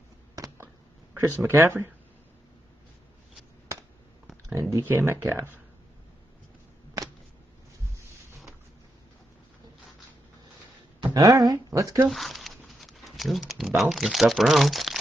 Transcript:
Chris McCaffrey. And DK Metcalf. All right, let's go. Ooh, bouncing stuff around.